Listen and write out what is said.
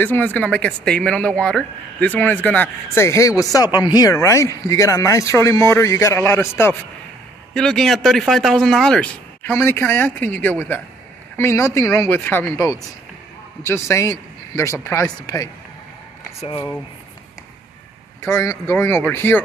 This one is gonna make a statement on the water. This one is gonna say, hey, what's up? I'm here, right? You got a nice trolling motor, you got a lot of stuff. You're looking at $35,000. How many kayaks can you get with that? I mean, nothing wrong with having boats. I'm just saying there's a price to pay. So going over here.